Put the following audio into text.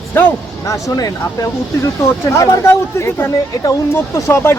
যাও। না শোনেন, আপনি উত্তেজিত হচ্ছেন কেন? আবার গায়ে উত্তেজিত? এখানে এটা উন্মুক্ত সবার।